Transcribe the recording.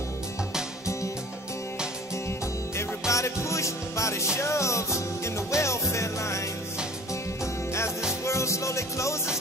Everybody pushed by the shoves in the welfare lines. As this world slowly closes.